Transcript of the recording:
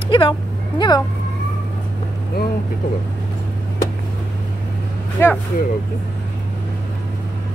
Jawel, jawel. Oh, oké, toch wel. Ja. Eurotje.